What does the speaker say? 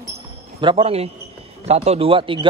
Berapa orang ini? 1, 2, 3.